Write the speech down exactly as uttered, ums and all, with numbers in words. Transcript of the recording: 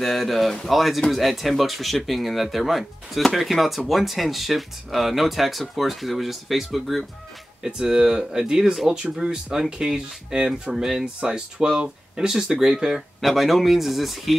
That uh, all I had to do was add ten bucks for shipping and that they're mine. So this pair came out to one ten shipped, uh, no tax of course, because it was just a Facebook group. It's a Adidas Ultraboost Uncaged M for men's size twelve, and it's just a gray pair. Now by no means is this heat.